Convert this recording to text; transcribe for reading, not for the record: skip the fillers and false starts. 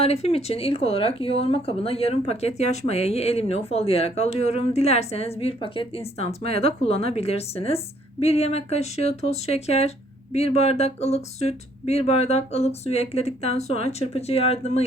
Tarifim için ilk olarak yoğurma kabına yarım paket yaş mayayı elimle ufalayarak alıyorum. Dilerseniz bir paket instant maya da kullanabilirsiniz. 1 yemek kaşığı toz şeker, 1 bardak ılık süt, 1 bardak ılık suyu ekledikten sonra çırpıcı yardımı